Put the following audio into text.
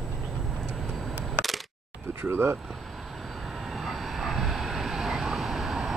Picture of that.